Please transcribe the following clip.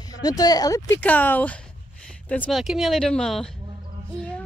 No to je eliptikál. Ten jsme taky měli doma. Jo.